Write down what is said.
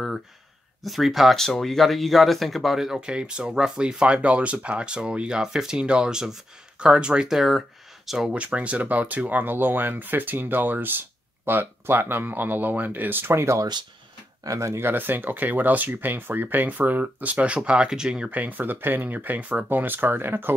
The 3 packs, so you gotta think about it. Okay, so roughly $5 a pack, so you got $15 of cards right there. So which brings it about to, on the low end, $15, but platinum on the low end is $20. And then you got to think, okay, what else are you paying for? You're paying for the special packaging, you're paying for the pin, and you're paying for a bonus card and a code.